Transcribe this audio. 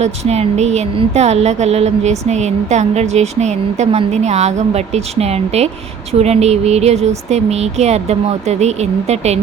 వచ్చినాయండి. ఎంత అల్లకల్లోలం చేసినా, ఎంత అంగడి చేసినా, ఎంత మందిని ఆగం పట్టించినాయంటే చూడండి. ఈ వీడియో చూస్తే మీకే అర్థమవుతుంది ఎంత.